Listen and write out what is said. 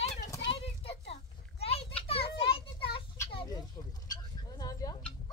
بیا.